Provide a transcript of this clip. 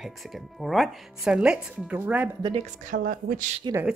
Hexagon. All right, so let's grab the next color, which, you know,